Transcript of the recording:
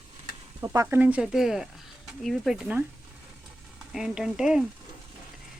ఒక పక్క నుంచి అయితే ఇవి పెట్టిన, ఏంటంటే.